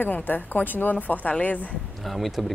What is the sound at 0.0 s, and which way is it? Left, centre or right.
A woman's voice, left.